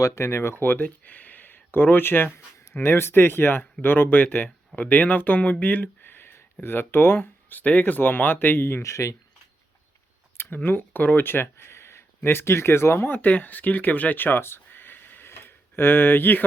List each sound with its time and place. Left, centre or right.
0.0 s speech: left
7.6 s speech: left
8.8 s speech: left
10.3 s speech: left